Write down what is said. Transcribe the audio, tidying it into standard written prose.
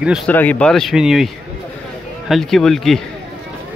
लेकिन उस तरह की बारिश भी नहीं हुई, हल्की फुल्की।